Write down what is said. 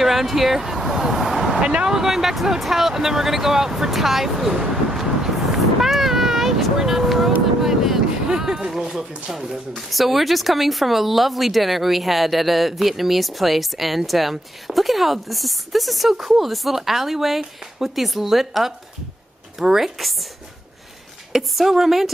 Around here. And now we're going back to the hotel and then we're going to go out for Thai food. Bye! If we're not frozen by then. It rolls off your tongue, doesn't it? So we're just coming from a lovely dinner we had at a Vietnamese place, and look at how this is so cool. This little alleyway with these lit up bricks. It's so romantic.